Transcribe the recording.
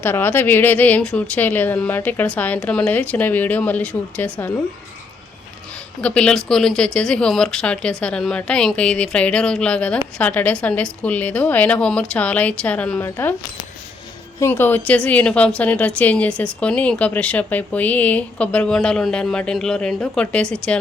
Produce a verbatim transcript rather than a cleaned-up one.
తర్వాత వీడియో అయితే ఏం షూట్ చేయలేదన్నమాట. ఇక్కడ సాయంత్రం అనేది చిన్న వీడియో మళ్ళీ షూట్ చేశాను. ఇంకా పిల్లలు స్కూల్ నుంచి వచ్చేసి హోంవర్క్ స్టార్ట్ చేశారనమాట. ఇంకా ఇది ఫ్రైడే రోజులా కదా, Saturday Sunday school లేదు, అయినా హోంవర్క్ చాలా ఇచ్చారనమాట. ఇంకా వచ్చేసి యూనిఫామ్స్ అన్ని డ్రెస్ చేంజ్ చేసేసుకొని ఇంకా ఫ్రెష్ అప్ అయిపోయి కొబ్బరి బొండాలు ఉండే అనమాట ఇంట్లో రెండు కొట్టేసి ఇచ్చాను.